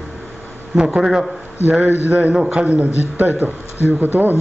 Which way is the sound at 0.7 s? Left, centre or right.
Centre.